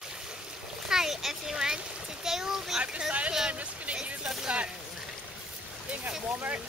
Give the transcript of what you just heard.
Hi everyone. Today we'll be I've decided that I'm just going to use up that thing at Walmart.